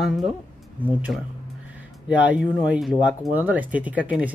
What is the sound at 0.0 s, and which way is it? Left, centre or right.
Speech, centre.